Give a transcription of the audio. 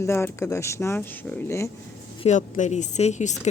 Arkadaşlar şöyle fiyatları ise 140.